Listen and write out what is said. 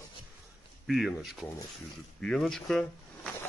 Пеночка у нас лежит, пеночка.